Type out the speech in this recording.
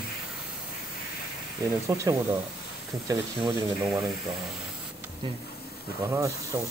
얘는 소체보다 등짝에 짊어지는 게 너무 많으니까 네. 이거 하나씩 칠하고.